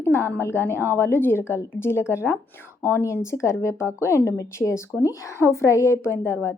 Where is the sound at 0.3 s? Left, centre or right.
Left.